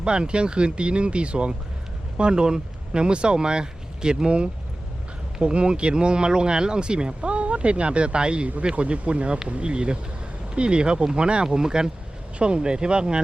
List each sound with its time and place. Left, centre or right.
0.0 s speech: right